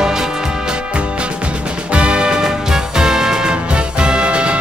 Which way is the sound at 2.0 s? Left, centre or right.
Right.